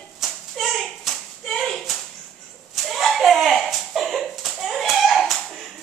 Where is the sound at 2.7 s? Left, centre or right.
Centre.